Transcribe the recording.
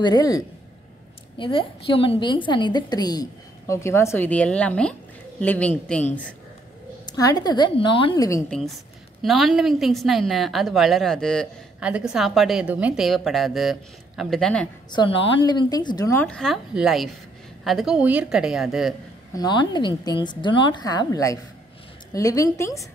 Squirrel, இது human beings and இது tree. ஓகேவா? ஸோ இது எல்லாமே லிவிங் திங்ஸ். அடுத்தது நான் லிவிங் திங்ஸ். நான் லிவிங் திங்ஸ்னால் என்ன? அது வளராது, அதுக்கு சாப்பாடு எதுவுமே தேவைப்படாது, அப்படி தானே? So non living things do not have life. அதுக்கு உயிர் கிடையாது. Non living things do not have life. Living things.